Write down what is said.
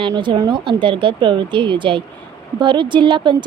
ઝરણું અંતર્ગત પ્રવૃત્તિઓ યોજાઈ. ભરૂચ જિલ્લા પંચાયત.